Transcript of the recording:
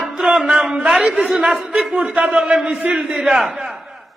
মাত্র নামধারী কিছু নাস্তিক মুরতাদ অকলে মিছিল দিরা।